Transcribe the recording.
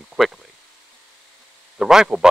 Quickly. The rifle.